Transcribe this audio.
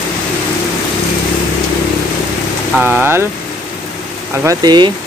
Al-Fatih.